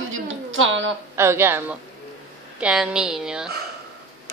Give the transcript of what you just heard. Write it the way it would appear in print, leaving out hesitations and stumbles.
Di buttano. Oh, calmo. Calmino.